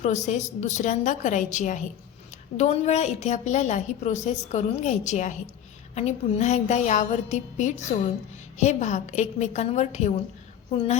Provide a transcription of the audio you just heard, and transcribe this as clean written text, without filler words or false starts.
Process दुसऱ्यांदा करायची आहे. दोन वेळा इथे आपल्याला ही प्रोसेस करून घ्यायची आहे आणि पुन्हा एकदा यावरती पीठ चोळून हे भाग एकमेकांवर ठेवून पुन्हा.